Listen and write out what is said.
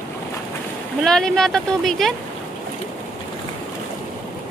Malalim na ata tubig dyan.